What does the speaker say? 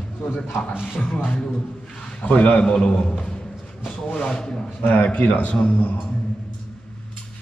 Chu chu thah an chu an lut. Khawi lai maw lo awm? Saw lai kilah sawn. Eh kilah sawn maw.